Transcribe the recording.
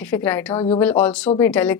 Writer, you will also be